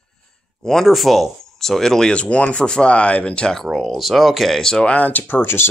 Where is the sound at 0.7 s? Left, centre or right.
Centre.